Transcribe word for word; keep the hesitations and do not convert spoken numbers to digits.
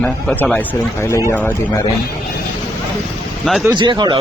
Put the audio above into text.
તો ચાલ, આઈસ્ક્રીમ ખાઈ લઈએ હવે ધીમે રહીને. ના, તું જે ખવડાવ.